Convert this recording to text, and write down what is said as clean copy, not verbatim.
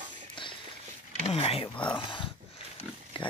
Alright, well, got